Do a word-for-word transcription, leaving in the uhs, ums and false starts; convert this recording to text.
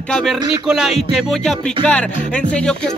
Cavernícola y te voy a picar. En serio que